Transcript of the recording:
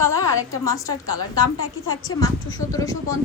Colour আর একটা mustard colour, দামটা একই থাকছে মাত্র 1750।